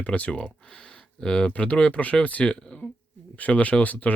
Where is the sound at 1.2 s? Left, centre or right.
Centre.